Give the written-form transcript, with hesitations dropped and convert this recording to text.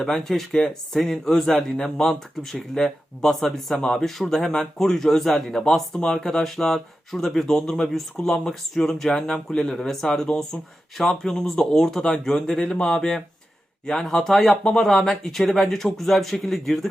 Ben keşke senin özelliğine mantıklı bir şekilde basabilsem abi. Şurada hemen koruyucu özelliğine bastım arkadaşlar. Şurada bir dondurma büyüsü kullanmak istiyorum. Cehennem kuleleri vesaire donsun. Şampiyonumuzu da ortadan gönderelim abi. Yani hata yapmama rağmen içeri bence çok güzel bir şekilde girdik.